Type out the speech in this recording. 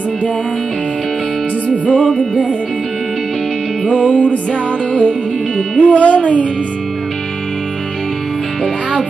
Down just before the bed, rolled us all the way to New Orleans. Well, I